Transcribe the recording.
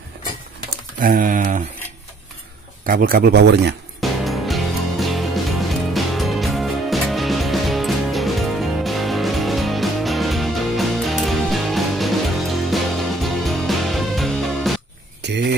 Kabel-kabel powernya. Oke.